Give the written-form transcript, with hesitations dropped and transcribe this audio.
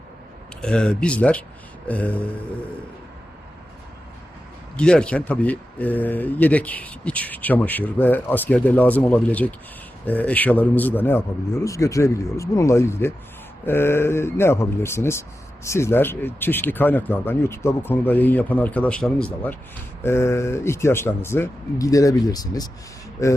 Bizler giderken tabii yedek iç çamaşır ve askerde lazım olabilecek eşyalarımızı da ne yapabiliyoruz? Götürebiliyoruz. Bununla ilgili ne yapabilirsiniz? Sizler çeşitli kaynaklardan, YouTube'da bu konuda yayın yapan arkadaşlarımız da var. İhtiyaçlarınızı giderebilirsiniz.